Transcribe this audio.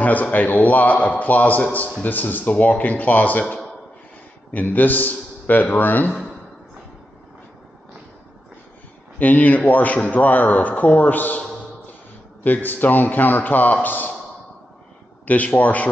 Has a lot of closets. This is the walk-in closet in this bedroom. In-unit washer and dryer, of course. Big stone countertops, dishwasher.